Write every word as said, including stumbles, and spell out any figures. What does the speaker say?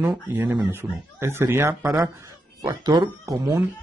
y n menos uno. Ese sería para factor común.